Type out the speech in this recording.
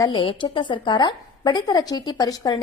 ಎಚ್ಚೆತ್ತ ಸರ್ಕಾರ ಪಡಿತರ ಚೀಟಿ ಪರಿಷ್ಕರಣೆ.